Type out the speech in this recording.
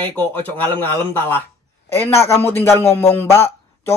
Kok ojo ngalem-ngalem ta lah. Enak kamu tinggal ngomong, Mbak.